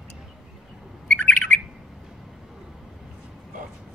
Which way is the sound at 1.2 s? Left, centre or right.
Left.